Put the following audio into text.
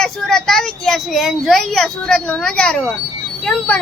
સુરત આવી ગયા છે અને જોઈ લ્યો સુરતનો નજારો કેમ પણ.